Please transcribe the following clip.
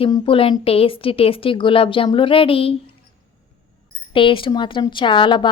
Simple and tasty tasty gulab జాములు ready. Taste మాత్రం చాలా బాగా.